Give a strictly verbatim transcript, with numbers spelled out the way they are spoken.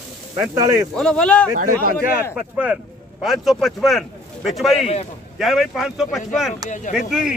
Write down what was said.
पैंतालीस, बोलो बोलो, पचास, पचपन, पाँच सौ पचपन बेचू भाई, जय भाई पाँच सौ पचपन बेचू।